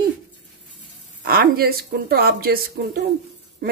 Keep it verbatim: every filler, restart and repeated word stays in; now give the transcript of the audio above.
On చేసుకుంటూ of చేసుకుంటూ.